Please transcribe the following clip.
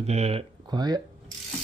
Bit quiet.